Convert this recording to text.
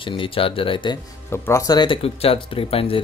ఈ ఛార్జర్ అయితే. So processor అయితే క్విక్ ఛార్జ్ 3.0.